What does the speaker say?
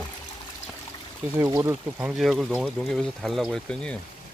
그래서 요거를 또 방제약을 농협에서 달라고 했더니.